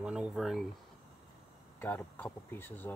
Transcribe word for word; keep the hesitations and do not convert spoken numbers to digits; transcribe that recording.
Went over and got a couple pieces of.